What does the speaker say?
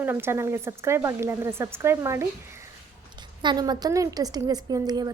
ನಮ್ಮ ಚಾನಲ್ಗೆ ಸಬ್ಸ್ಕ್ರೈಬ್ ಆಗಿಲ್ಲ ಅಂದರೆ ಸಬ್ಸ್ಕ್ರೈಬ್ ಮಾಡಿ. ನಾನು ಮತ್ತೊಂದು ಇಂಟ್ರೆಸ್ಟಿಂಗ್ ರೆಸಿಪಿಯೊಂದಿಗೆ.